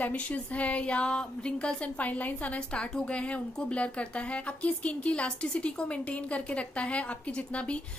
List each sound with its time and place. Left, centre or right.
0.0 s a woman's voice: left